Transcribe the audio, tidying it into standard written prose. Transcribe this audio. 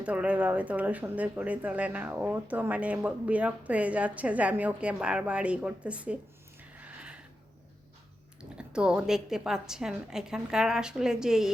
তোলো, এভাবে তোলো, সুন্দর করে তোলে না। ও তো মানে বিরক্ত হয়ে যাচ্ছে যে আমি ওকে বারবারই করতেছি। তো দেখতে পাচ্ছেন এখানকার আসলে যে।